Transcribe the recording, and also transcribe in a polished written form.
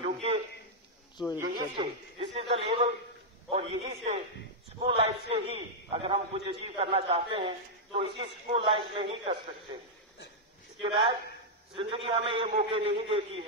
क्योंकि यहीं से, this is the level, और यहीं से स्कूल लाइफ से ही अगर हम कुछ अचीव करना चाहते हैं तो इसी स्कूल लाइफ में ही कर सकते हैं। इसके बाद जिंदगी हमें ये मौके नहीं देती है।